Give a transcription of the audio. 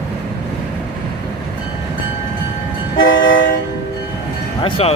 I saw